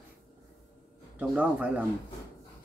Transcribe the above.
Trong đó không phải là.